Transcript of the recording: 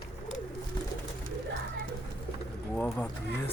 Głowa tu jest.